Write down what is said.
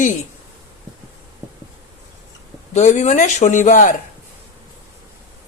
দোয়োবি মানে শনিবার।